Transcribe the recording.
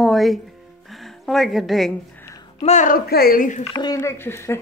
Mooi. Lekker ding. Maar oké, lieve vrienden, ik zou zeggen.